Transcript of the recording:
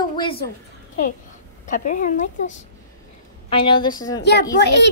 Whistle. Okay, cup your hand like this. I know this isn't the easiest.